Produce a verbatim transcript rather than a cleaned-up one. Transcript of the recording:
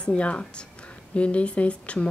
Yacht releases tomorrow.